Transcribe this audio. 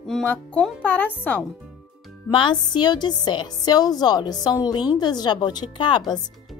Uma comparação. Mas se eu disser seus olhos são lindas jaboticabas,